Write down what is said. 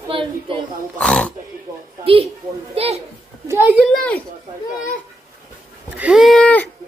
Di, gak jelas.